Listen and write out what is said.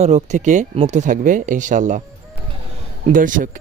রোগ থেকে মুক্ত থাকবে ইনশাআল্লাহ। দর্শক,